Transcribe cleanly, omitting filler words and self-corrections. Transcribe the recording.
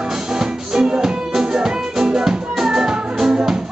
She's a lady killer.